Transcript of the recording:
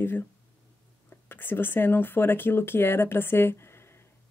Porque se você não for aquilo que era para ser.